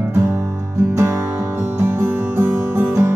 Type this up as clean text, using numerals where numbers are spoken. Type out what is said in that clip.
(no speech)